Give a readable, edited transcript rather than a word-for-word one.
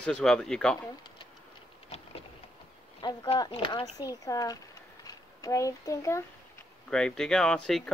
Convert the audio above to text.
As well that you got. Okay. I've got an RC car Gravedigger. Gravedigger RC car.